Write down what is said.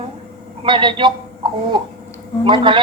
ไม่ได้ยกครู มันก็เลย